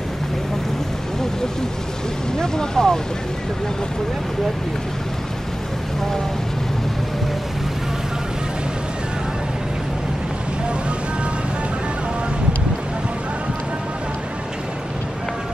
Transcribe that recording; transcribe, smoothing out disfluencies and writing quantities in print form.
У меня была пауза, потому что у меня было.